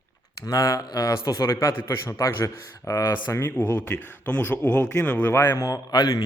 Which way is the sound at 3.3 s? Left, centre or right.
Left.